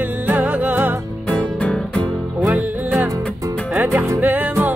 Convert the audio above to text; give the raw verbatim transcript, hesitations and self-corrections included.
لا ولا هادي حمامة.